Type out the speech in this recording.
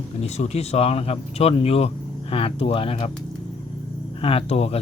อันนี้สูตรที่สองนะครับ ชนอยู่ห้าตัวนะครับ ห้าตัวก็